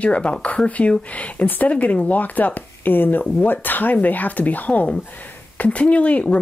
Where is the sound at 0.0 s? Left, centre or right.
Left.